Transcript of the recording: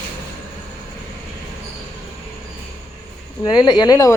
இலையில ஒரு